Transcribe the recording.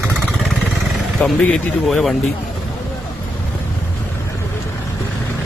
കമ്പി കയറ്റിയിട്ട് പോയ വണ്ടി.